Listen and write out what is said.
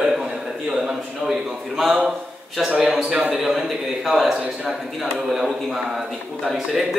Ver con el retiro de Manu Ginóbili confirmado. Ya se había anunciado anteriormente que dejaba la selección argentina luego de la última disputa albiceleste.